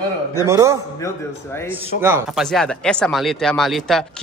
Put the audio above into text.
Demorou? Meu Deus, aí chocou. Não, rapaziada, essa maleta é a maleta que